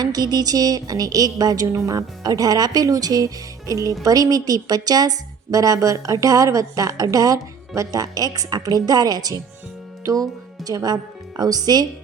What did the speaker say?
કીધી છે અને એક બાજુનું માપ 18 આપેલું છે, એટલે પરિમિતિ 50 બરાબર 18 વત્તા 18 વત્તા એક્સ આપણે ધાર્યા છે, તો જવાબ આવશે.